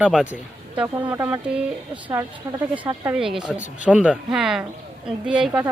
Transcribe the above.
বাজে? তখন মোটামুটি 6:30 থেকে 7টা বেজে গেছে। আচ্ছা, সন্ধ্যা। হ্যাঁ, দিয়ে এই কথা।